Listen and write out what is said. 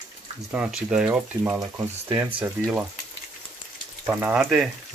Znači da je optimalna konzistencija bila panade.